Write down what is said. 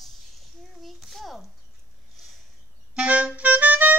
Here we go.